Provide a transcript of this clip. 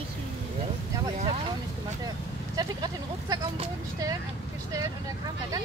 Ja, aber ich habe es auch nicht gemacht. Ich hatte gerade den Rucksack auf den Boden gestellt und er kam da ganz.